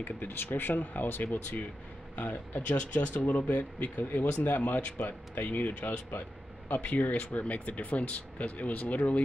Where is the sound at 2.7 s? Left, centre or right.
Left.